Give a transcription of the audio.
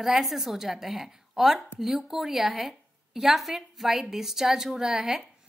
Rashes हो जाते हैं और ल्यूकोरिया है या फिर वाइट डिस्चार्ज हो रहा है।